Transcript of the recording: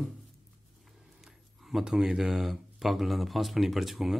மற்றவங்க இதை பார்க்கலாம், அதை பாஸ் பண்ணி படிச்சுக்கோங்க.